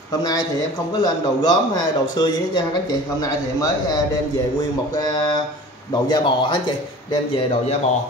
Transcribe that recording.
Hôm nay thì em không có lên đồ gốm hay đồ xưa gì hết nha các anh chị. Hôm nay thì em mới đem về nguyên một đồ da bò hả anh chị, đem về đồ da bò.